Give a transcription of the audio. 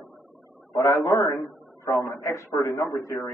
But I learned from an expert in number theory.